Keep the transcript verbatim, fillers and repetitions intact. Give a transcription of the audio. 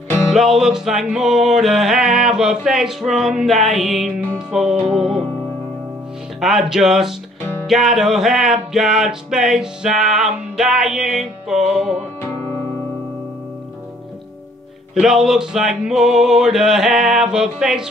It all looks like more to have a face from dying for. I just gotta have God's face I'm dying for. It all looks like more to have a face.